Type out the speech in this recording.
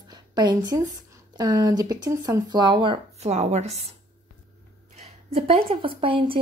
Paintings depicting sunflower flowers. The painting was painted